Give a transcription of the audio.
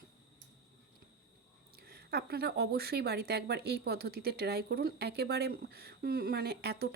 আপনারা অবশ্যই বাড়িতে একবার এই পদ্ধতিতে ট্রাই করুন। একেবারে মানে এতটা।